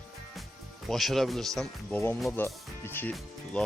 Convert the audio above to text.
Başarabilirsem babamla da iki laf.